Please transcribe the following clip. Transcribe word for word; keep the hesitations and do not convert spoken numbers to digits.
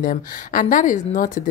Them. And that is not the